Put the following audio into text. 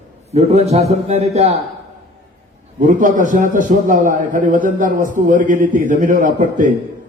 Newton शास्त्रज्ञाने त्या गुरुत्वाकर्षणाचा शोध लावला. एखादी वजनदार वस्तू वर गेली, ती जमिनीवर आपटते.